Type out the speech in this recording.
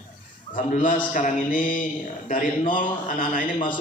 Alhamdulillah sekarang ini dari nol anak-anak ini masuk.